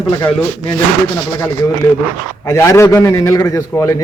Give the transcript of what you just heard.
పిల్లకాయలు, నేను చనిపోతున్న పిల్లకాయలకి ఎవరు లేదు. అది ఆరోగ్యాన్ని నేను నిలకడ చేసుకోవాలి.